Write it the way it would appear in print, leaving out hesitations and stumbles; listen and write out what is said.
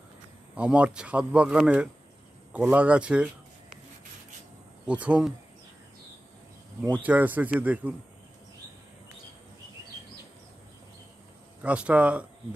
আমার ছাদ বাগানের কলা গাছের প্রথম মোচা এসেছে, দেখুন। গাছটা।